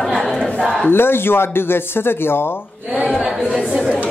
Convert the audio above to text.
လၢယွၤဒုးဂဲၤဆၢထၢၣ်က့ၤအီၤ